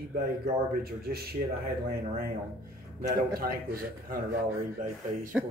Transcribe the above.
eBay garbage or just shit I had laying around. And that old tank was a $100 eBay piece.